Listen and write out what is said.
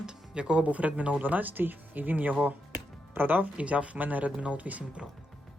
В якого був Redmi Note 12, і він його продав і взяв в мене Redmi Note 8 Pro.